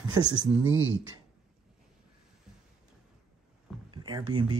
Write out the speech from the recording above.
This is neat. An Airbnb